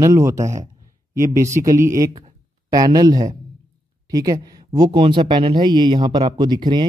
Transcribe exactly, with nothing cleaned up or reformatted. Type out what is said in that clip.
होता है, ये बेसिकली एक पैनल है, ठीक है। वो कौन सा पैनल है, ये यहाँ पर आपको दिख रहे हैं।